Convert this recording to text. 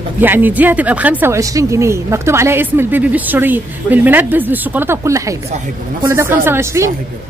يعني دي هتبقى ب 25 جنيه، مكتوب عليها اسم البيبي بالشريط، بالملبس، بالشوكولاته، بكل حاجة. صح كده. كل ده ب 25؟ صح كده.